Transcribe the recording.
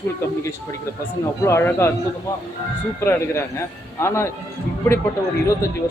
Communication படிக்கிற பசங்க அவ்வளோ அழகாக, அற்புதமாக, சூப்பராக எடுக்கிறாங்க. ஆனால் இப்படிப்பட்ட ஒரு 25.